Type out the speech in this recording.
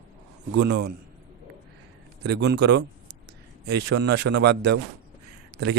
গুণন। তাহলে গুণ করো, এই শূন্য শূন্য বাদ দাও, তাহলে কি?